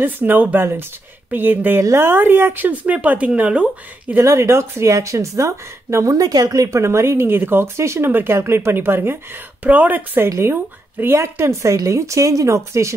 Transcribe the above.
Is now balanced. இப்போ இந்த எல்லா ரியாக்ஷன்ஸுமே பார்த்தீங்கனாலும் இதெல்லாம் ரிடாக்ஸ் ரியாக்ஷன்ஸ் தான். நான் முன்ன கேல்குலேட் பண்ண மாதிரி நீங்கள் இதுக்கு oxidation number calculate பண்ணி பாருங்கள். Product சைட்லையும் reactant சைட்லையும் change in oxidation.